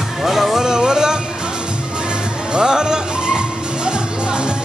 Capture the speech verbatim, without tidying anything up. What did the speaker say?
Guarda, guarda, guarda. Guarda.